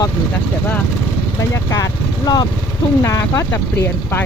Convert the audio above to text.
อบอยู่นะแต่ว่าบรรยากาศรอบทุ่งนาก็จะเปลี่ยนไป